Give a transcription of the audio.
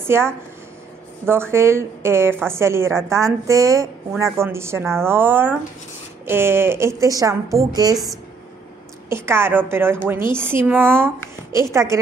Dos gel facial hidratante, un acondicionador, este shampoo que es caro, pero es buenísimo. Esta crema.